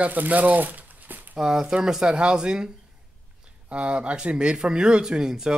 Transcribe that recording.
Got the metal thermostat housing, actually made from Urotuning. So